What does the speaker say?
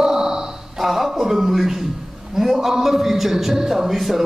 A haƙo bin mulki, mu an mafi cancanta mu yi sarauta.